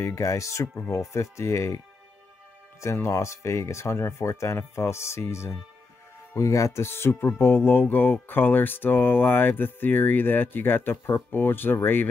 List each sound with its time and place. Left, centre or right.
0.0 s speech: left
2.8 s speech: left